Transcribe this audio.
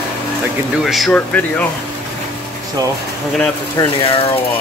I can do a short video. So I'm gonna have to turn the RO on.